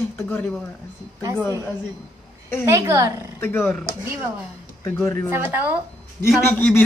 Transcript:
Tegur di bawah, asik. Tegur, asik. Tegor. Tegor. Di bawah. Tegur di bawah. Siapa tahu Gibi.